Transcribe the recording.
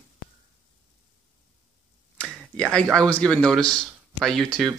Yeah, I was given notice by YouTube.